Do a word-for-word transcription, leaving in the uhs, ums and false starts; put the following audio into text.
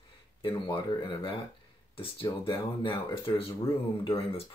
in water in a vat, distilled down. Now, if there's room during this